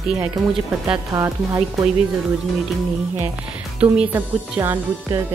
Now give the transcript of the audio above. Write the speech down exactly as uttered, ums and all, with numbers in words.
है कि मुझे पता था तुम्हारी कोई भी ज़रूरी मीटिंग नहीं है, तुम ये सब कुछ जानबूझकर।